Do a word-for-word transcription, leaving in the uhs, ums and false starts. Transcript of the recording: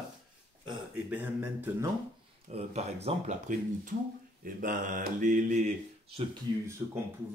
Euh, et bien maintenant, euh, par exemple, après MeToo, eh ben, les, les, ceux qui, ceux qu'on pouvait